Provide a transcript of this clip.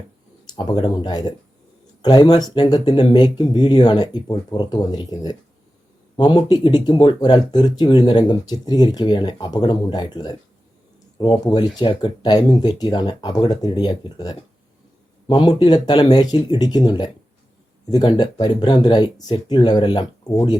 അപകടമുണ്ടായത്. Climax രംഗത്തിന്റെ making video ആണ് ഇപ്പോൾ പുറത്തു വന്നിരിക്കുന്നത്. മമ്മൂട്ടി ഇടിക്കുമ്പോൾ ഒരാൾ തെറിച്ചു വീഴുന്ന രംഗം ചിത്രീകരിക്കവെയാണ് അപകടമുണ്ടായിട്ടുള്ളത്. Rope വലിച്ചയാൾക്ക് timing തെറ്റിയതാണ് അപകടത്തിനിടയാക്കിയിട്ടുള്ളത്. മമ്മൂട്ടിയുടെ തല മേശയിൽ ഇടിക്കുന്നുണ്ട്. ഇത് കണ്ട് പരിഭ്രാന്തരായി സെറ്റിലുള്ളവരെല്ലാം ഓടി.